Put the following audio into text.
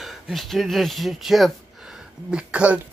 Citizenship because.